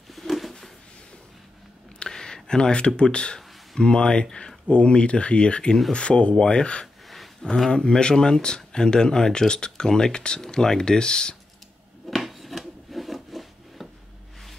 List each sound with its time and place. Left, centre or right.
0.1 s a sound: centre
2.0 s a sound: centre
3.0 s speech: left
7.4 s speech: centre
7.7 s speech: left
12.1 s filing: centre